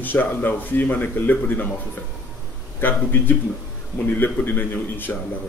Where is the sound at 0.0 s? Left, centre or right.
Left.